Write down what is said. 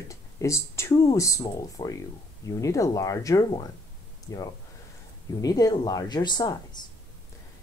Is too small for you. You need a larger one. You need a larger size.